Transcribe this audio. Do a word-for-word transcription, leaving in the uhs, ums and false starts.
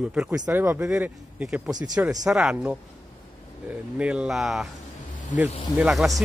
Per cui staremo a vedere in che posizione saranno eh, nella, nel, nella classifica.